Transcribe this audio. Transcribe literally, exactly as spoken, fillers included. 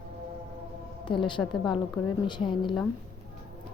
তেলের সাথে ভালো করে মিশিয়ে নিলাম।